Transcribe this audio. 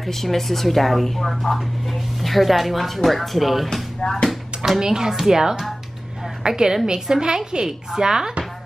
Because she misses her daddy. Her daddy went to work today. And me and Castiel are gonna make some pancakes, yeah?